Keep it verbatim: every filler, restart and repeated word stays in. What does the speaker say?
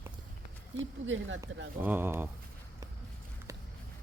이쁘게 해놨더라고. 어.